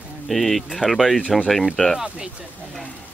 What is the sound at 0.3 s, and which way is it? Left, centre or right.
Speech, centre.